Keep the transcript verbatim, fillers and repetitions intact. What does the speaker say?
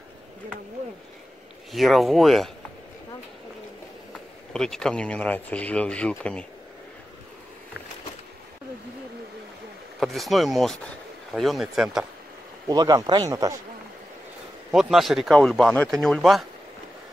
Яровое. Яровое. Вот эти камни мне нравятся с жилками. Подвесной мост, районный центр. Улаган, правильно, Наташа? Вот наша река Ульба. Но это не Ульба.